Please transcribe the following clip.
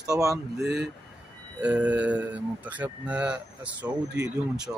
طبعا لمنتخبنا السعودي اليوم إن شاء.